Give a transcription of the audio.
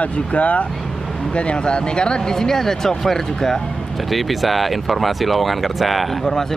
Juga mungkin yang saat ini, karena di sini ada job fair juga. Jadi bisa informasi lowongan kerja. Informasi.